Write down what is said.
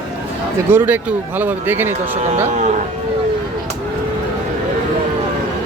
যে গরুটা একটু ভালোভাবে দেখে নিই দর্শক আমরা।